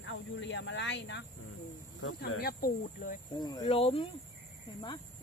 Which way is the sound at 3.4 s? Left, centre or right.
Centre.